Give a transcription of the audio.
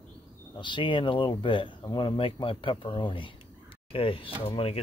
I'll see you in a little bit. I'm going to make my pepperoni. Okay, so I'm going to get